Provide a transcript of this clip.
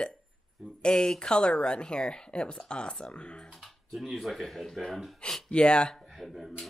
A color run here. It was awesome. Yeah. Didn't use like a headband. Yeah. A headband.